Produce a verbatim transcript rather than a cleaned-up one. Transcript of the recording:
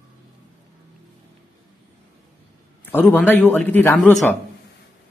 अरूभन्दा यो अलिकति राम्रो छ।